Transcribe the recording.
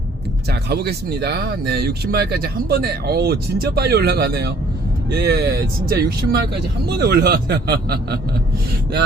자, 가보겠습니다. 네, 60마일까지 한 번에, 어우, 진짜 빨리 올라가네요. 예, 진짜 60마일까지 한 번에 올라가네요. 자,